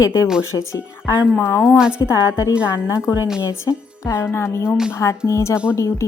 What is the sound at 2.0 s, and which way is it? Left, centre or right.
Speech, left.